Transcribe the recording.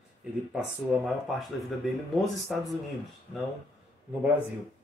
Ele passou a maior parte da vida dele nos Estados Unidos, não no Brasil.